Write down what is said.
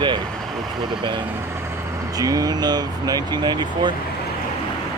Day, which would have been June of 1994.